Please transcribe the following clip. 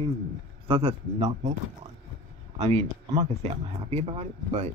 Stuff that's not Pokemon. I mean, I'm not gonna say I'm happy about it, but.